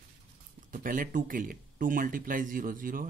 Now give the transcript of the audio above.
तो पहले 2 के लिए 2 मल्टीप्लाई 0 0।